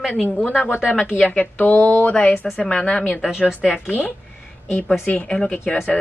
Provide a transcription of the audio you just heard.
Ninguna gota de maquillaje toda esta semana mientras yo esté aquí. Y pues sí, es lo que quiero hacer.